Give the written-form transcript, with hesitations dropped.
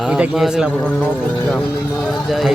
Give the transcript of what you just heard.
এটা গিয়েছিলাম আমরা নবগ্রাম।